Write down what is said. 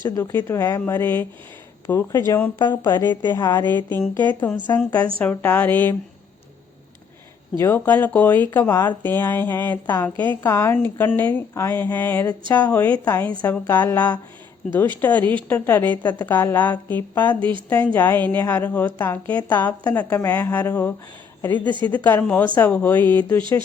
दुखित ह्वै मरे। पुरख जवन पग परे तिहारे, तिनके तुम संकट सब टारे। जो कल को इक बार धिऐहै, ताके काल निकट नहिं ऐहै। रच्छा होए ताहि सब काला, दुष्ट अरिष्ट टरे ततकाला। कृपा दृष्टि तन जाहि निहरहो, ताके ताप तनक महि हरहो। रिद्ध सिद्ध घर मो सब होई, दुष्ट।